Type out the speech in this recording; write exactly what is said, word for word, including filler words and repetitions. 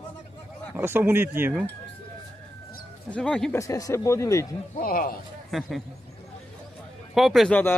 Elas são bonitinhas, viu? Essa vaquinha parece que é ser boa de leite, hein? Ah. Qual o preço da,